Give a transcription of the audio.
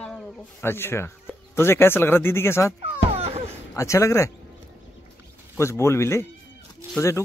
अच्छा, तुझे कैसा लग रहा है दीदी के साथ? अच्छा लग रहा है? कुछ बोल भी ले तुझे।